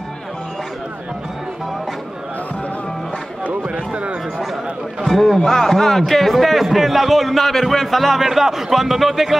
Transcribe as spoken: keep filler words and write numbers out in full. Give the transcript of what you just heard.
Tú, pero este no necesita. Ah, ah, que estés en la gol, una vergüenza, la verdad. Cuando no te